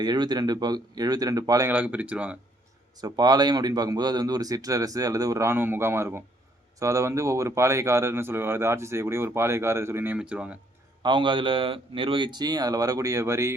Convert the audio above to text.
72 பாளையங்களாக பிரிச்சிருவாங்க. So பாளையம் அப்படின்னு பார்க்கும்போது அது வந்து ஒரு சிற்றரசு அல்லது ஒரு இராணுவ முகாமாக இருக்கும். ஸோ அதை வந்து ஒவ்வொரு பாளையக்காரர்னு சொல்லுவாங்க, அதை ஆட்சி செய்யக்கூடிய ஒரு பாளையக்காரர் சொல்லி நியமிச்சிருவாங்க. அவங்க அதில் நிர்வகித்து அதில் வரக்கூடிய வரி,